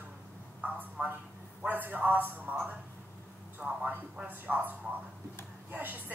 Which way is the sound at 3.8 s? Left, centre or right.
Right.